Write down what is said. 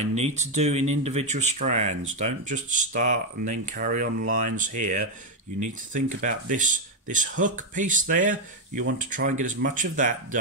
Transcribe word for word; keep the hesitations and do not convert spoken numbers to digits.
I need to do in individual strands. Don't just start and then carry on lines here. You need to think about this, this hook piece there. You want to try and get as much of that done.